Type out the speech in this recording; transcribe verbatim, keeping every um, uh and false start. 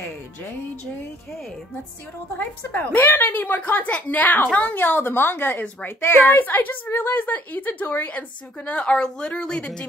J J K. Let's see what all the hype's about. Man, I need more content now! I'm telling y'all, the manga is right there. Guys, I just realized that Itadori and Sukuna are literally the